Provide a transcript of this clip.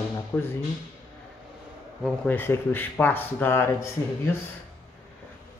Na cozinha. Vamos conhecer aqui o espaço da área de serviço.